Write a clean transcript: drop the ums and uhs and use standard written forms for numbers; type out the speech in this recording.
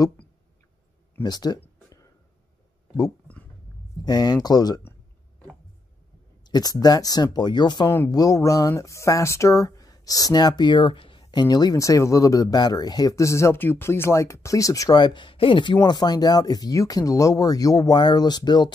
Oop, missed it. Boop, and close it. It's that simple. Your phone will run faster, snappier, and you'll even save a little bit of battery. Hey, if this has helped you, please like, please subscribe. Hey, and if you want to find out if you can lower your wireless bill